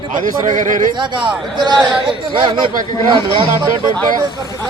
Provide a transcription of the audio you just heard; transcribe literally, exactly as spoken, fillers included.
ఆదేశ్వరరావు గారు ఏరి? రా, అన్నయ్య పక్కకి రా, నువ్వు ఏడ అడ్డు అడ్డు ఉంటే.